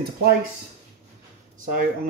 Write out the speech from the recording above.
Into place. So I'm